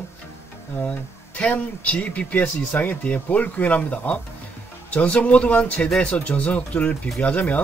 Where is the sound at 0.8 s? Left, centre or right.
Centre.